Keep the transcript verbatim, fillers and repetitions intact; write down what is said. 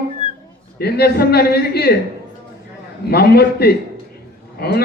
ఏం చేస్తాం దాని మీదకి? మమ్ముత్తి. అవునా?